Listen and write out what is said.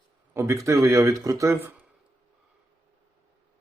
Об'єктиви я відкрутив.